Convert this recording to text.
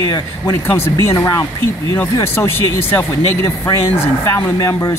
When it comes to being around people. You know, if you're associating yourself with negative friends and family members,